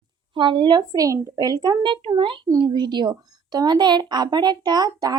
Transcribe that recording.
Hello friend, welcome back to my new video. তোমাদের আবার একটা।